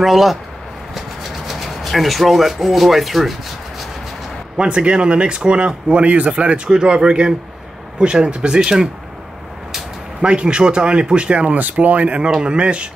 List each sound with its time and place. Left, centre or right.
0.0 s speech: centre
1.5 s speech: centre
4.6 s speech: right
10.2 s speech: right
12.4 s speech: right